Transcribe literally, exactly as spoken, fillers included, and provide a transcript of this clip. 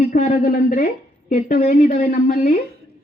ವಿಕಾರಗಳಂದ್ರೆ ಕೆಟ್ಟವೇನಿದಾವೆ ನಮ್ಮಲ್ಲಿ?